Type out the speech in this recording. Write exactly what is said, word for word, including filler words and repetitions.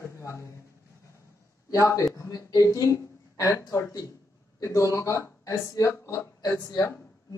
करने वाले हैं। यहाँ पे हमें अठारह एंड तीस ये दोनों का H C F और L C M.